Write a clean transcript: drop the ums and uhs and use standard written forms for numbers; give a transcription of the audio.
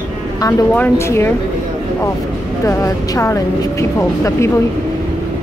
I'm the volunteer of the challenge people, the people.